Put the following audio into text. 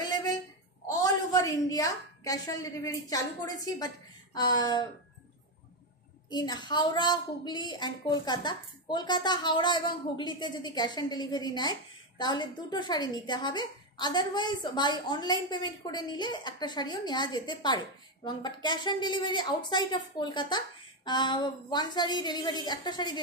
Available all over India. Cash on delivery চালু করেছি, but in Howrah, Hooghly and Kolkata. Kolkata, Howrah এবং হুগলিতে যদি cash on delivery নেয়, তাহলে দুটো শাড়ি নিতে হবে। Otherwise by online payment করে নিলে একটা শাড়িও নেওয়া যেতে পারে। এবং but cash on delivery outside of Kolkata, one sari delivery, একটা শাড়ি।